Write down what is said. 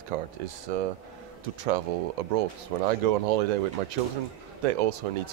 Card is to travel abroad. When I go on holiday with my children, they also need.